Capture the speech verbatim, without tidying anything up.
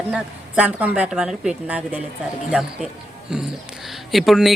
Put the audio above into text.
నాకు సంతకం పెట్టమని పెట్టి నాకు తెలియదు సార్, ఇది ఒకటే. ఇప్పుడు నీ.